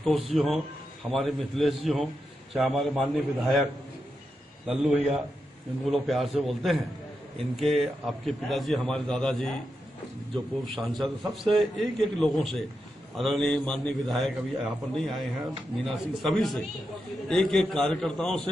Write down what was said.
आशुतोष जी हों, हमारे मिथिलेश जी हों, चाहे हमारे माननीय विधायक लल्लू भैया, जिनको लोग प्यार से बोलते हैं, इनके आपके पिताजी, हमारे दादाजी जो पूर्व सांसद, सबसे एक एक लोगों से, आदरणीय माननीय विधायक अभी यहाँ पर नहीं आए हैं मीना सिंह, सभी से, एक एक कार्यकर्ताओं से।